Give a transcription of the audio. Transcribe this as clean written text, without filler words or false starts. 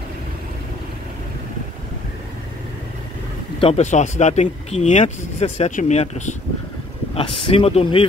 Então, pessoal, a cidade tem 517 metros acima do nível.